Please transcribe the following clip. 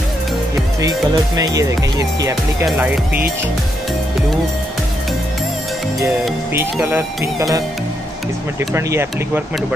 ये 3 कलर्स में, ये देखें, ये इसकी एप्लिक है, light peach, blue, ये peach colour, pink colour. इसमें डिफरेंट ये एप्लिक वर्क में।